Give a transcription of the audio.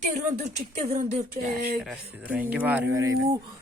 Devran dörtçek, devran Ya dörtçek. şerefsiz rengi bari vereydi.